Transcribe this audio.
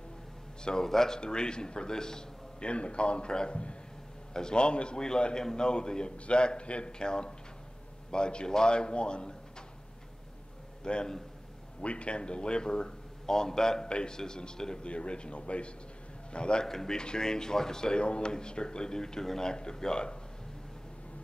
So that's the reason for this in the contract. As long as we let him know the exact head count by July 1, then we can deliver on that basis instead of the original basis. Now that can be changed, like I say, only strictly due to an act of God.